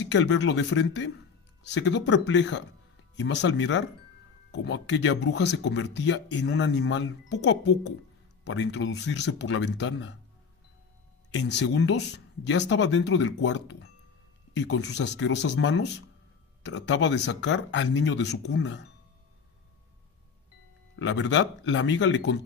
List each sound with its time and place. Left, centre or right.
0.1 s speech: left
11.3 s speech: left
20.9 s speech: left